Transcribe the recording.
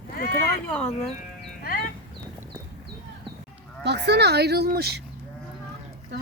Ne kadar yağlı. Baksana ayrılmış.